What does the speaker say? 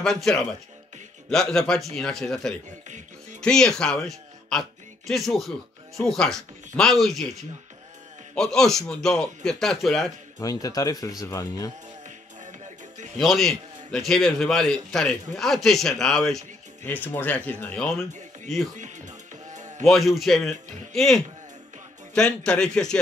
Zabancerować. Zapłacić inaczej za taryfę. Ty jechałeś, a ty słuchasz małych dzieci od 8 do 15 lat. Bo oni te taryfy wzywali, nie? I oni dla ciebie wzywali taryfy, a ty siadałeś, jeszcze może jakiś znajomy ich woził ciebie i ten taryfiarz.